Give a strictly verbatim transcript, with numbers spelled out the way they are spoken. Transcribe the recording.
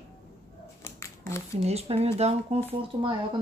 Alfinete pra me dar um conforto maior quando